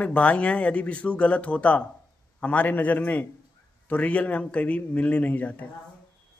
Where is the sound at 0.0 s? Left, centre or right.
Centre.